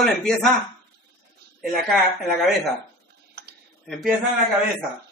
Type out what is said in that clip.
Empieza en la cabeza. Empieza en la cabeza.